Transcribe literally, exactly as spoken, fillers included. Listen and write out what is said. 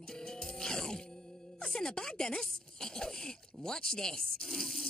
What's in the bag, Dennis? Watch this.